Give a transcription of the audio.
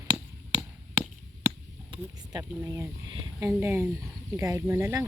Stop mo na yan. And then, guide mo na lang.